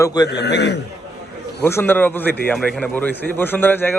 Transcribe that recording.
করে দিলাম নাকি? বসুন্ধরার অপোজিটেই আমরা এখানে বড় হয়েছি। বসুন্ধরার জায়গা।